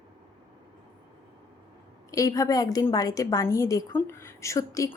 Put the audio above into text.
এইভাবে একদিন বাড়িতে বানিয়ে দেখুন, সত্যি।